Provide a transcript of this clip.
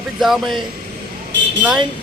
जाम है. 9.